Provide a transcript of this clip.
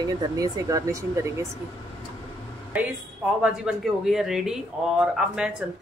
धनिया से गार्निशिंग करेंगे इसकी। गाइस पाव भाजी बनके हो गई है रेडी और अब मैं चलती।